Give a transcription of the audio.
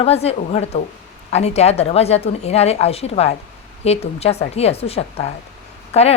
दरवाजे उघडतो आणि त्या दरवाजातून येणारे आशीर्वाद हे तुमच्यासाठी असू शकतात. कारण.